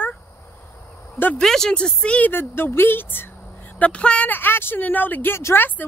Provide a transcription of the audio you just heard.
The vision to see the wheat, the plan of action to know to get dressed and